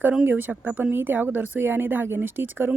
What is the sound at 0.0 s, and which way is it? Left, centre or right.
Speech, centre.